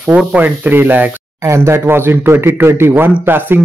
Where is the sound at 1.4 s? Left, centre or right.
Right.